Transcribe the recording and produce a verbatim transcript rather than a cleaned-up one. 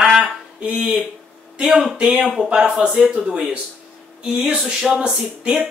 E ter um tempo para fazer tudo isso. E isso chama-se